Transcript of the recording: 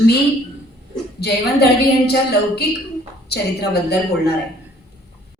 मी जयवंत दळवी यांच्या लौकिक चरित्राबद्दल बोलणार आहे.